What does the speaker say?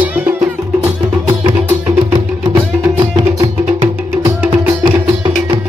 (no speech)